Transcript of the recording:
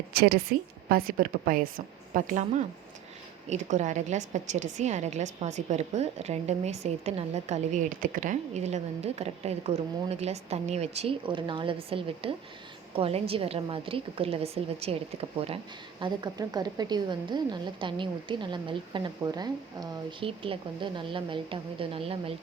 பச்சரிசி பாசிப்பருப்பு பாயசம் பார்க்கலாமா? இதுக்கு ஒரு அரை கிளாஸ் பச்சரிசி, அரை கிளாஸ் பாசிப்பருப்பு ரெண்டுமே சேர்த்து நல்லா கழுவி எடுத்துக்கிறேன். இதில் வந்து கரெக்டாக இதுக்கு ஒரு 3 கிளாஸ் தண்ணி வச்சு ஒரு 4 விசில் விட்டு குழஞ்சி வர்ற மாதிரி குக்கரில் விசில் வச்சு எடுத்துக்க போகிறேன். அதுக்கப்புறம் கருப்பட்டி வந்து நல்லா தண்ணி ஊற்றி நல்லா மெல்ட் பண்ண போகிறேன். ஹீட்டில் வந்து நல்லா மெல்ட் ஆகும். இது நல்லா மெல்ட்.